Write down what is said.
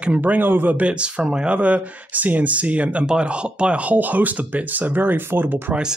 Can bring over bits from my other CNC and buy a whole host of bits at very affordable prices.